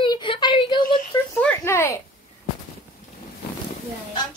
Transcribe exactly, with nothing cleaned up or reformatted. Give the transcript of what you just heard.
Irie, go look for Fortnite. Yeah.